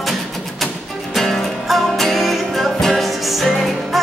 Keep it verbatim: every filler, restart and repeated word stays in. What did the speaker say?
I'll be the first to say.